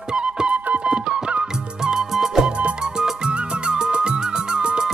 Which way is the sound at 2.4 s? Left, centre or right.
Right.